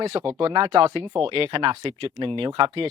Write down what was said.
ในส่วนของตัวหน้าจอ Sync 4A ขนาด 10.1 นิ้วครับที่